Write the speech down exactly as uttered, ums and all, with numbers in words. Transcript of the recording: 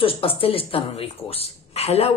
Estos pasteles tan ricos.